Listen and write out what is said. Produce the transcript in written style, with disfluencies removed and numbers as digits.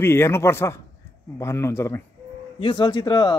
हेर्नुपर्छ भन्नुहुन्छ तपाईँ? यो चलचित्र।